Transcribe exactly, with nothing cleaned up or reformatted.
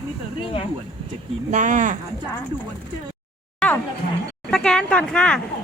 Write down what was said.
นี่ไง ได้ อ้าวสแกนก่อนค่ะ